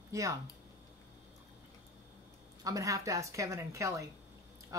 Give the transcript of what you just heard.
Yeah. I'm going to have to ask Kevin and Kelly.